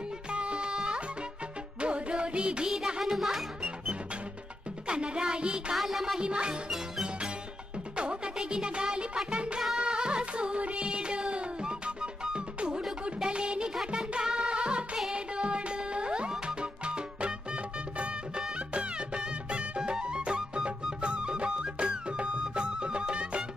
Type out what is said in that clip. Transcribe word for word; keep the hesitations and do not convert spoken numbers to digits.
ఓరోరి వీర హనుమ కనరాయి కాల మహిమ, తోక తెగిన గాలి పటంరా సూర్యుడు, కూడుగుడ్డలేని ఘటంరా పేదోడు.